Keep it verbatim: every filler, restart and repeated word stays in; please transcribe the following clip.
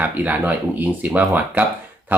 ครับอีหลาน้อยอุ้งอิงสิมาหอดกับ